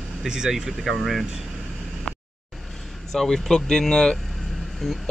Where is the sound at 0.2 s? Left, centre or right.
Centre.